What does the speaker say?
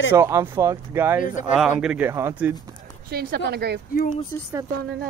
So I'm fucked, guys. I'm gonna get haunted. Shane stepped on a grave. You almost just stepped on an